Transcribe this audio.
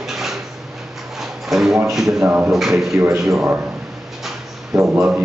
And he wants you to know he'll take you as you are. He'll love you.